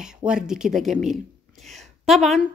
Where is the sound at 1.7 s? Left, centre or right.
Centre.